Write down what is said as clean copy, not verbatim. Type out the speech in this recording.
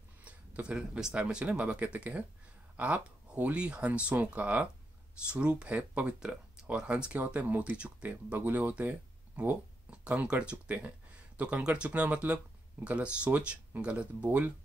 तो फिर विस्तार में चलें। बाबा कहते क्या है, आप होली हंसों का स्वरूप है पवित्र। और हंस क्या होते हैं? मोती चुगते हैं। बगुले होते हैं वो कंकड़ चुगते हैं। तो कंकड़ चुगना मतलब गलत सोच, गलत बोल।